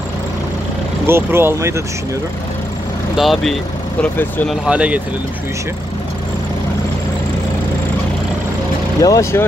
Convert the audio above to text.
GoPro almayı da düşünüyorum. Daha bir profesyonel hale getirelim şu işi. Yavaş yavaş.